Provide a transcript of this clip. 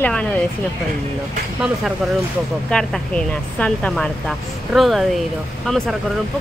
La mano de Vecinos por el Mundo. Vamos a recorrer un poco Cartagena, Santa Marta, Rodadero. Vamos a recorrer un poco.